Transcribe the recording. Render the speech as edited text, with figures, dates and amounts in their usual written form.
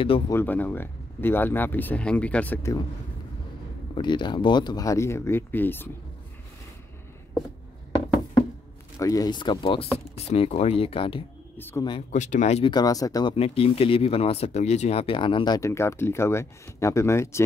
दो होल बना हुआ है दीवार में, आप इसे हैंग भी कर सकते हो। और ये रहा, बहुत भारी है, वेट भी है इसमें। और यह है इसका बॉक्स, इसमें एक और ये कार्ड है। इसको मैं कस्टमाइज भी करवा सकता हूँ, अपने टीम के लिए भी बनवा सकता हूँ। ये जो यहाँ पे आनंद art and craft लिखा हुआ है, यहाँ पे मैं चेंज।